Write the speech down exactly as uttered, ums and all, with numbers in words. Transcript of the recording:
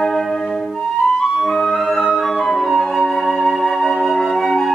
(no speech)